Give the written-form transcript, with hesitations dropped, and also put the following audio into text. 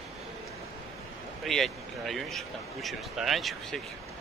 Приятненький райончик, там куча ресторанчиков всяких.